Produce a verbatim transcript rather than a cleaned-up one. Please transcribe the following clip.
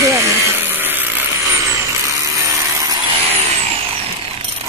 เพื่อนนะคะ